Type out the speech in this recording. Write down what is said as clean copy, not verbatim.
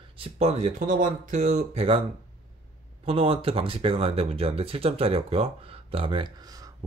10번은 이제 토너먼트 방식 배강 하는데 문제였는데 7점짜리였고요. 그 다음에.